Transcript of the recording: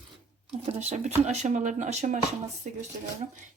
Arkadaşlar, bütün aşamalarını aşama aşama size gösteriyorum.